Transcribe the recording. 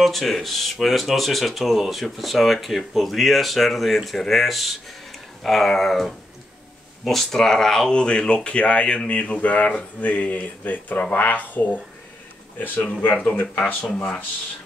Noches, buenas noches a todos. Yo pensaba que podría ser de interés mostrar algo de lo que hay en mi lugar de trabajo. Es el lugar donde paso más.